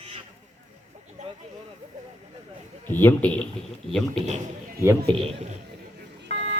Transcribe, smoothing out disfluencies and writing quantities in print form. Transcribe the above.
MT MT MT.